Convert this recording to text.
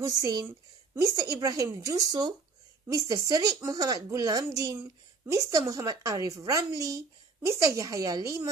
Hussein, Mr. Ibrahim Jusoh, Mr. Serik Muhammad Gulamdin, Mr. Muhammad Arif Ramli, Mr. Yahya Lima.